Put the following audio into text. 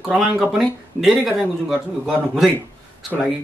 क्रमाङ्क पनि धेरै गाजाङगुजुङ गर्छौँ, यो गर्नु हुँदैन। यसको लागि।